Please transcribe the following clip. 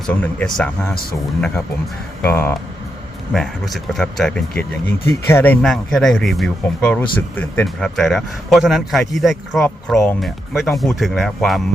21 S350 นะครับผมก็ แหมรู้สึกประทับใจเป็นเกียรติอย่างยิ่งที่แค่ได้นั่งแค่ได้รีวิว ผมก็รู้สึกตื่นเต้นประทับใจแล้ว เพราะฉะนั้นใครที่ได้ครอบครองเนี่ยไม่ต้องพูดถึงแล้วความ